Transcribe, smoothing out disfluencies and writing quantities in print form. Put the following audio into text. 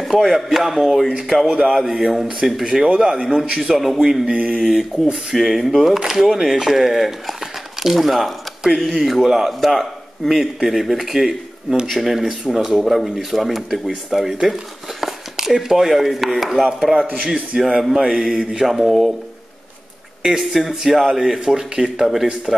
Poi abbiamo il cavo dati, che è un semplice cavo dati, non ci sono quindi cuffie in dotazione, c'è una pellicola da mettere perché non ce n'è nessuna sopra, quindi solamente questa avete. E poi avete la praticissima, ormai diciamo essenziale forchetta per estrarre.